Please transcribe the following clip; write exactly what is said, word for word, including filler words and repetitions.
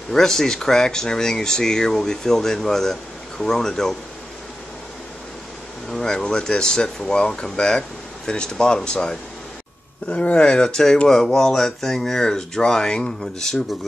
The rest of these cracks and everything you see here will be filled in by the Corona dope. Alright, we'll let that set for a while and come back, finish the bottom side. Alright, I'll tell you what, while that thing there is drying with the super glue,